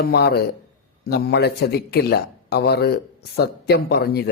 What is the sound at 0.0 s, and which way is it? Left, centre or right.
A man's voice, left.